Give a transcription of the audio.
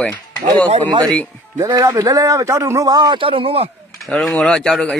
လို့ သမီးတိ။ လဲလဲရပဲ လဲလဲရပဲ ကျောက်တော်မြို့ပါ ကျောက်တော်မြို့ပါ။ ကျောက်တော်မြို့တော့ ကျောက်တော်